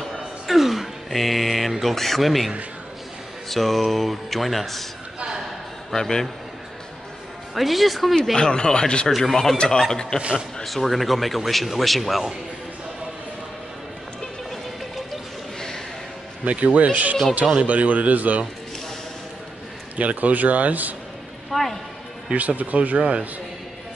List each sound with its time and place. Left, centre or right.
0.1 s a sound: centre
1.7 s a man's voice: centre
5.9 s speech: centre
7.5 s a man's voice: centre
8.4 s speech: left
9.1 s speech: centre
10.6 s a man's voice: centre
16.4 s a man's voice: right
20.0 s speech: right
21.5 s speech: centre
22.6 s a man's voice: right